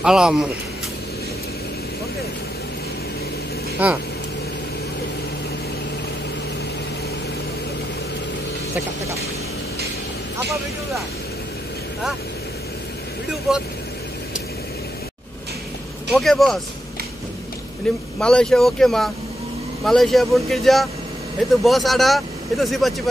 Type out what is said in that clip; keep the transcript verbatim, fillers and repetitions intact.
Alam. Oke. Ha. Cakap, cakap. Apa video lah? Hah? Video buat. Oke bos. Ini Malaysia oke mah. Malaysia pun kerja. Itu bos ada. Itu sifat-sifat.